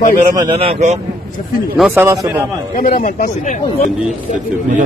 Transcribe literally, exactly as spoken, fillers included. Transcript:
Caméraman, il y en a encore? C'est fini. Non, ça va, c'est bon. Caméraman, passez. Lundi sept février.